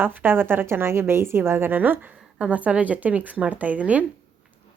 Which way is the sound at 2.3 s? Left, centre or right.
Right.